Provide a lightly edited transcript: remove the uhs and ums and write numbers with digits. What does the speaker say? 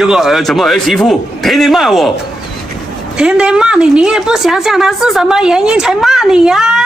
这个什么儿媳妇，天天骂我，天天骂你，你也不想想他是什么原因才骂你呀？